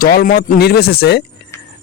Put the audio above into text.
দলমত নির্বিশেষে।